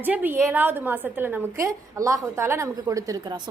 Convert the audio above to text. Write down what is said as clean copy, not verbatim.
ரஜப் 7வது மாசத்துல நமக்கு அல்லாஹ் தாலா நமக்கு கொடுத்திருக்கிறார்.